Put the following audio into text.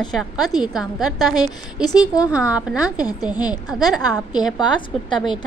मशक्क़त ये काम करता है, इसी को हाँफना कहते हैं। अगर आपके पास कुत्ता बैठा।